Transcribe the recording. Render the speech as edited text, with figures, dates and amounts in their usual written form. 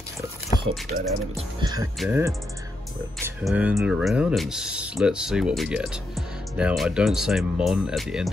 Pop that out of its pack there. We'll turn it around and let's see what we get. Now, I don't say Mon at the end.